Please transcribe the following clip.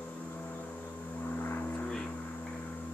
3.